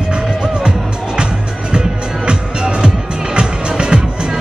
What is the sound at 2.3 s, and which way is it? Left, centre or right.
Music, right.